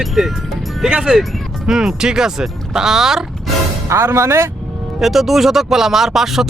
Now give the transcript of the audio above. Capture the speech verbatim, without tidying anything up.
ঠিক আছে? হুম, ঠিক আছে। তার আর মানে? এ তো দুই শতক পেলাম, আর পাঁচ শতক।